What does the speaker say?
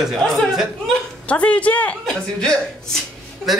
하나, 둘, 셋. 자세 유지! 자세 유지!